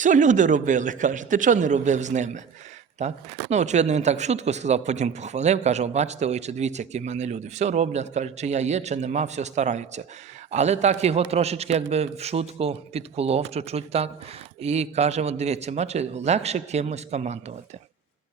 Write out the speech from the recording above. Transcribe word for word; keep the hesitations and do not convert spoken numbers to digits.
Все люди робили, каже, ти чого не робив з ними? Так? Ну, очевидно, він так в шутку сказав, потім похвалив, каже: "О, бачите, ойче, дивіться, які в мене люди. Все роблять, каже, чи я є, чи нема, все стараються". Але так його трошечки якби в шутку підколов чуть-чуть так, і каже: от дивіться, бачите, легше кимось командувати.